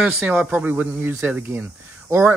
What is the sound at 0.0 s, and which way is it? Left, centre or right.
Speech, centre.